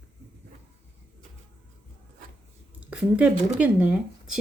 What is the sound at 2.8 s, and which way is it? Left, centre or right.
Speech, centre.